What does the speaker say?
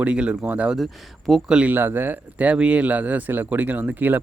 கொடிகள் இருக்கும். அதாவது பூக்கள் இல்லாத, தேவையே இல்லாத சில கொடிகள் வந்து கீழே.